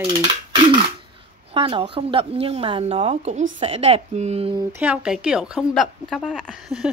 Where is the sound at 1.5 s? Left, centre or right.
Right.